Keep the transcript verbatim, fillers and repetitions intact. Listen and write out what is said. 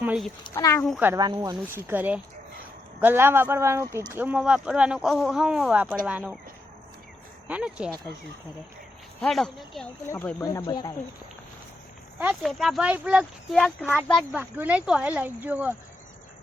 મળી ગયું. પણ આ શું કરવાનું અનુશી કરે? ગલ્લા વાપરવાનું, પેટીએમમાં વાપરવાનું, કહો હું વાપરવાનું? હેનો ચેક હશે કરે? હેડો, હા ભાઈ, બને બતાવે. એ કેટા ભાઈ, પેલા ત્યાં ખાટ બાટ ભાગ્યું નહીં તો લઈ ગયો.